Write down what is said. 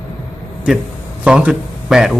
7 2.8